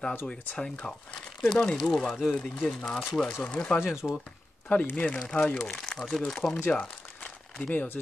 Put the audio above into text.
大家做一个参考。因为当你如果把这个零件拿出来的时候，你会发现说它里面呢，它有这个框架里面有这。